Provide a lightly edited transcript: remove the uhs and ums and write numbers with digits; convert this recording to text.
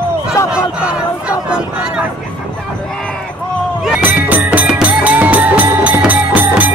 सफल पारौँ, सफल पारौँ।